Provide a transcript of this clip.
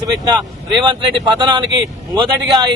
పెట్టిన రేవంత్ రెడ్డి పతనానికి మొదటిగా.